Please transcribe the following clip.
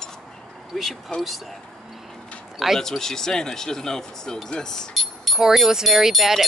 We should post that. Well, that's what she's saying, that she doesn't know if it still exists. Corey was very bad at